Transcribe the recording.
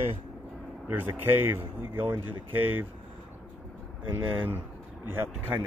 There's a cave. You go into the cave, and then you have to kind